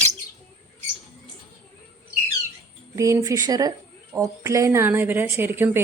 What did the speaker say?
Green Fisher ഓപ്ലൈൻ ആണ് ഇവരെ ശരിക്കും.